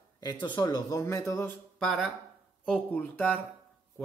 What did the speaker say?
Estos son los dos métodos para ocultar.